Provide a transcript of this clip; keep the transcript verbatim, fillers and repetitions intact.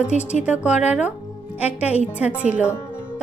প্রতিষ্ঠিত করারও একটা ইচ্ছা ছিল।